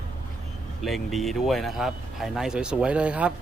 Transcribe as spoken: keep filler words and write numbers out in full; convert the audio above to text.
เร่งดีด้วยนะครับ ภายในสวยๆเลยครับ